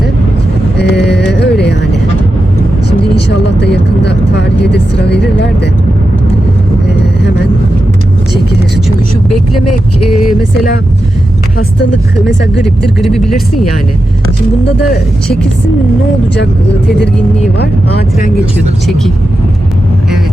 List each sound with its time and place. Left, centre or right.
0.8 s a sound: left
3.2 s speech: left
9.3 s speech: left
10.1 s speech: centre
12.6 s speech: centre